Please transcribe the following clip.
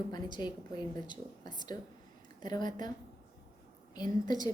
పని చేయకపోయి ఉండొచ్చు ఫస్ట్. తర్వాత ఎంత.